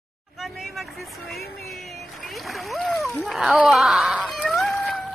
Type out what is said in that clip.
Kami magsiswimming dito. Wow!